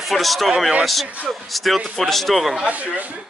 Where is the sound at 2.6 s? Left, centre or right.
Right.